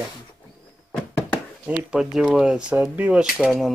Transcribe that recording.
И поддевается отбивочка, она